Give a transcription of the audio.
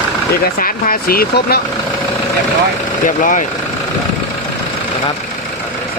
เอกสารภาษีครบแล้ว เรียบร้อย เรียบร้อยนะครับ